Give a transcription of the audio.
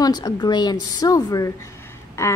One's a gray and silver.